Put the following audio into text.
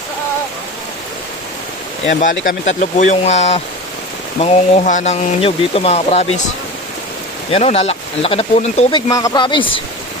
Ayan, bali kami tatlo po yung mangunguha ng nyug dito mga ka-province. Yan o, ang laki na po ng tubig mga ka-province.